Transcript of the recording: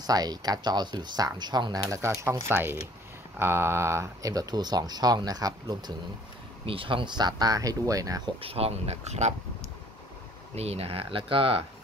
ใส่การ์ดจออยู่ 3 ช่องนะ แล้วก็ช่องใส่M.2 2 ช่องนะครับ รวมถึงมีช่อง SATA ให้ด้วยนะ 6 ช่องนะครับ นี่นะฮะ แล้วก็